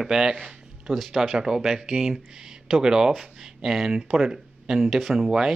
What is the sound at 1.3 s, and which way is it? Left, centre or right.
Speech, centre.